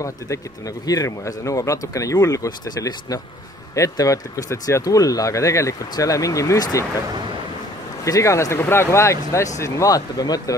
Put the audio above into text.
Kohati tekitab nagu hirmu ja see nõuab natukene julgust ja sellist noh, ettevõtlikkust, et siia tulla, aga tegelikult see ei ole mingi müstika. Kes iganes nagu praegu vähegi seda asja siin vaatab ja mõtleb,